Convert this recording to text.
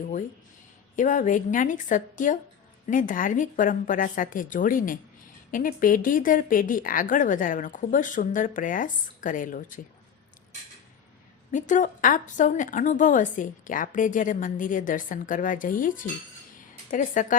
હોય એવા વૈજ્ઞાનિક સત્ય અને ધાર્મિક પરંપરા સાથે જોડીને એને પેઢી દર પેઢી આગળ વધારવાનો ખૂબ જ સુંદર પ્રયાસ કરેલો છે. મિત્રો, આપ સૌને અનુભવ હશે કે આપણે જ્યારે મંદિરે દર્શન કરવા જઈએ છીએ ત્યારે.